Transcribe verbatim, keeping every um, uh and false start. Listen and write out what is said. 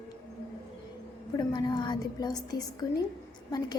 ఇప్పుడు మనం ఆది బ్లౌజ్ తీసుకుని మనకి.